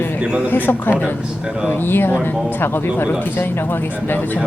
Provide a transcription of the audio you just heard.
해석하는, 이해하는 작업이 바로 디자인이라고 하겠습니다. 그래서.